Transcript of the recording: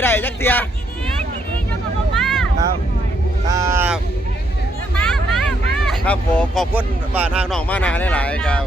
ได้จักเทีย ครับ ครับ มามามา ครับผมขอบคุณบ้านทางน้องมานาหลายๆครับ